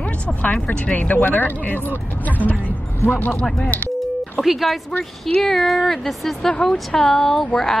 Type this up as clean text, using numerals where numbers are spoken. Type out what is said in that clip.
What's the plan for today? The weather is... What, where? Okay guys, we're here. This is the hotel. We're at